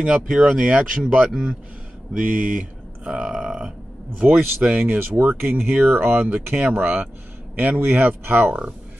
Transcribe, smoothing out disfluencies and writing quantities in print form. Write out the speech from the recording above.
Up here on the action button, the voice thing is working here on the camera, and we have power.